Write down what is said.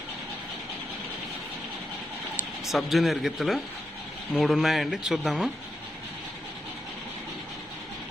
Sub junior గిత్తలు 3 ఉన్నాయండి, చూద్దాము.